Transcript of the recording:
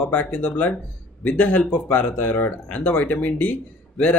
Back in the blood with the help of parathyroid and the vitamin D, whereas